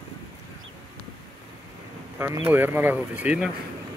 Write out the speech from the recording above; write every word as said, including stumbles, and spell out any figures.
Están modernas las oficinas.